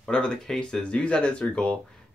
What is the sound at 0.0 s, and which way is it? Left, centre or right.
Speech, centre.